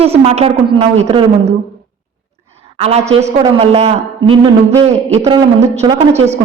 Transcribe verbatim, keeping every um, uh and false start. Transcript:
చేసి మాట్లాడుకుంటున్నావు ఇతరుల ముందు? అలా చేసుకోవడం వల్ల నిన్ను నువ్వే ఇతరుల ముందు చులకన చేసుకుంటున్నావు.